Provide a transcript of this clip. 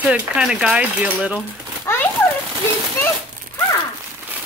To kind of guide you a little. I want to flip this hat.